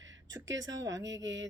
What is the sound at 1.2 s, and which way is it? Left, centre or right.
Speech, right.